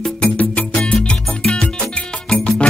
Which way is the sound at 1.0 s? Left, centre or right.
Centre.